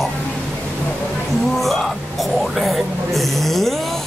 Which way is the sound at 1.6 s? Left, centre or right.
Centre.